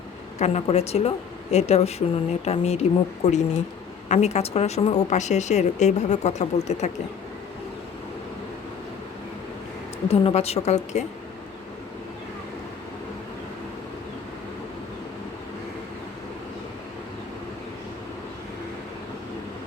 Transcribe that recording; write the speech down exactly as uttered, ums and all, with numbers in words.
কান্না করেছিল, এটাও শুনুন, এটা আমি রিমুভ করিনি। আমি কাজ করার সময় ও পাশে এসে এইভাবে কথা বলতে থাকে। ধন্যবাদ সকালকে।